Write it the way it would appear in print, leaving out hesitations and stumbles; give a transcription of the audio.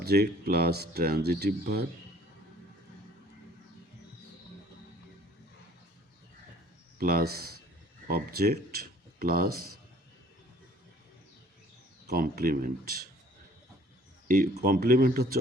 Subject plus transitive verb plus object plus complement. এই complement হচ্ছে।